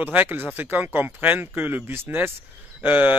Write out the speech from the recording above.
Faudrait que les Africains comprennent que le business